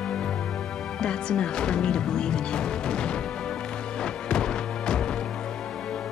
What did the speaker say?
That's enough for me to believe in him.